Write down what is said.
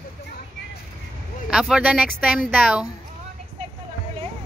Ah, for the next time daw.